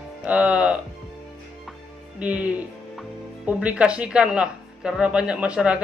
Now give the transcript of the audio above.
Dipublikasikanlah karena banyak masyarakat.